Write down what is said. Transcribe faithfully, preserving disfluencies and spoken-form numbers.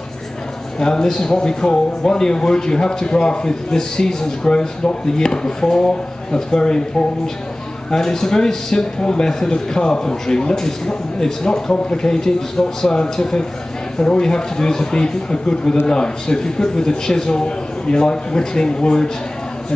And this is what we call one-year wood. You have to graft with this season's growth, not the year before. That's very important. And it's a very simple method of carpentry. No- It's not, it's not complicated, it's not scientific, and all you have to do is be good with a knife. So if you're good with a chisel, you like whittling wood,